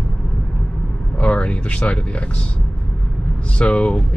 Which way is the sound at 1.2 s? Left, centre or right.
Left.